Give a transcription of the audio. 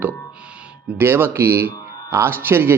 Devaki ఆశ్చర్య.